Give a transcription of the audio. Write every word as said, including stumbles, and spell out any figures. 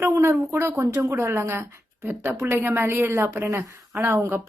உணர்வு கூட கொஞ்சம் கூட இல்லைங்க. பெத்த பிள்ளைங்க மேலேயே இல்லை, அப்புறம் என்ன? ஆனால் அவங்க.